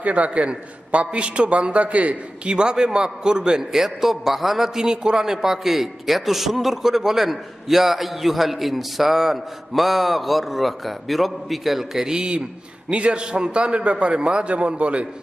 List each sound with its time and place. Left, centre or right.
0.0 s a man's voice: right